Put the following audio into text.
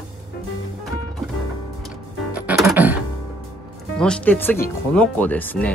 そして次、この子ですね。